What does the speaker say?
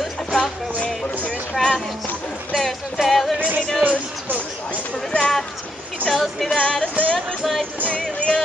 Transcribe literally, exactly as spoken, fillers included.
The proper way to steer his craft. There's one sailor really knows his forecastle from his aft. He tells me that a sailor's life is really.